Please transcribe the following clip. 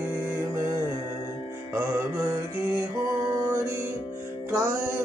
में अब की होरी। ट्राई।